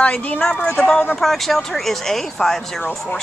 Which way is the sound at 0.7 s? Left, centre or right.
Centre.